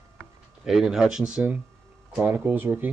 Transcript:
Aidan Hutchinson, Chronicles rookie.